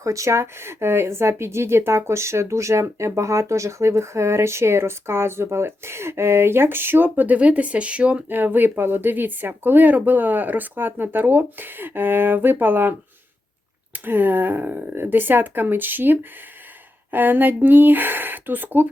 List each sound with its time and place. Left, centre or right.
0.0 s speech: right
7.3 s speech: right
8.3 s speech: right